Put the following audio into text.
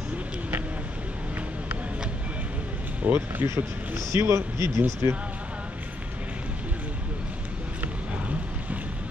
Вот, пишут, сила в единстве.